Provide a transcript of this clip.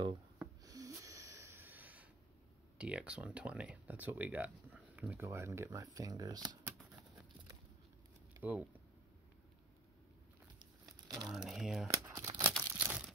DX120. That's what we got. Let me go ahead and get my fingers. Oh, on here.